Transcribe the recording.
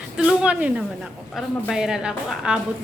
Tulungan niyo naman ako para ma-viral ako. Aabot.